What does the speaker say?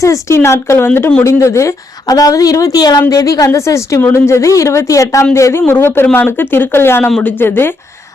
சஷ்டி நாட்கள் வந்துட்டு முடிந்தது. அதாவது 27ஆம் தேதி கந்த சஷ்டி முடிஞ்சது. 28ஆம் தேதி முருகப்பெருமானுக்கு திருக்கல்யாணம் முடிஞ்சது.